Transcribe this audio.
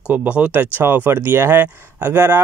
बहुत अच्छा ऑफर दिया है। अगर आप।